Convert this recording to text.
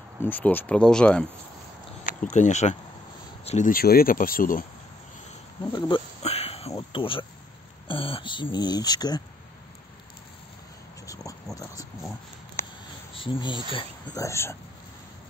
Ну что ж, продолжаем. Тут, конечно, следы человека повсюду. Ну, как бы, вот тоже семеечка. Сейчас, вот так вот. Во. Семейка. Дальше.